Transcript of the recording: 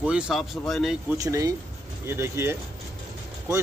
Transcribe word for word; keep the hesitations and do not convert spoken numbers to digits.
कोई साफ सफाई नहीं, कुछ नहीं। ये देखिए, कोई।